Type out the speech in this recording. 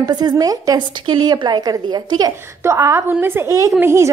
Campuses में test के लिए अप्लाई कर दिया, ठीक है, तो आप उनमें से एक में ही।